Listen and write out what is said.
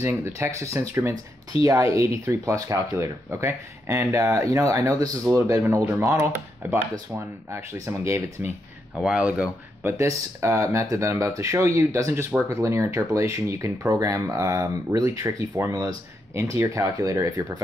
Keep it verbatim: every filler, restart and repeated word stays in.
The Texas Instruments T I eighty-three Plus calculator, okay? And, uh, you know, I know this is a little bit of an older model. I bought this one, actually someone gave it to me a while ago. But this uh, method that I'm about to show you doesn't just work with linear interpolation. You can program um, really tricky formulas into your calculator if you're professional.